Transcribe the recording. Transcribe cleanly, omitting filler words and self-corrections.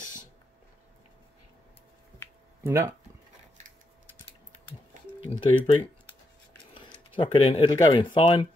Nut and Dewberry. Chuck it in, it'll go in fine.